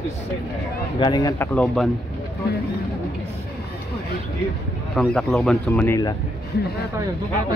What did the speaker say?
Galing ng Tacloban. From Tacloban to Manila.